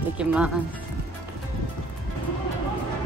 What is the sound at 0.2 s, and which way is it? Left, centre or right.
Speech, centre.